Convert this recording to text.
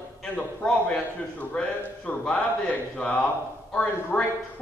In the province who survived the exile are in great